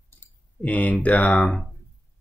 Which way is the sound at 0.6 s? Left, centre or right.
Left.